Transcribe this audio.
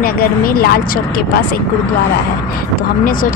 नगर में लाल चौक के पास एक गुरुद्वारा है, तो हमने सोचा।